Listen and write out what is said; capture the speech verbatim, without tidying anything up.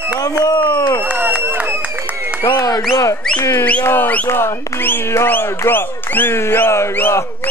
Vamos! Água, água, água, água.